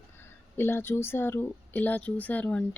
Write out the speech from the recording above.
ఇలా చూశారు, ఇలా చూశారు అంటే.